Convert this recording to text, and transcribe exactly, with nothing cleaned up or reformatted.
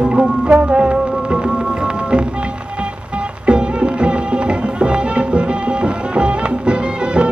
Koeken.